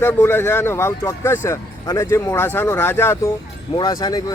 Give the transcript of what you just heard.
બોલે છે અને વાવ ચોક્કસ છે. અને જે મોડાસાનો રાજા હતો, મોડાસાની.